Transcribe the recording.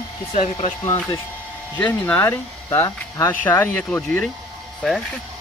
Que serve para as plantas germinarem, tá? Racharem e eclodirem, certo?